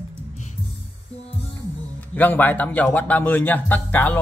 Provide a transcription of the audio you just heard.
Gân vải tẩm dầu bát 30 nha, tất cả.